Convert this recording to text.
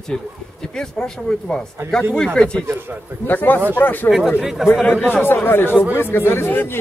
Теперь спрашивают вас, как вы хотите. Так вас спрашивают. Вы для чего собрались, чтобы вы сказали свое мнение.